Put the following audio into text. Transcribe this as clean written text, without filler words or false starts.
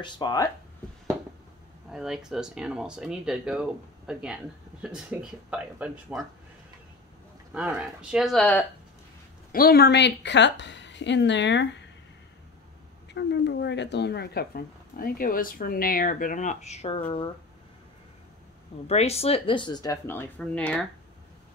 Spot. I like those animals. I need to go again. Buy a bunch more. All right. She has a Little Mermaid cup in there. I'm trying to remember where I got the Little Mermaid cup from. I think it was from Nair, but I'm not sure. Little bracelet. This is definitely from Nair.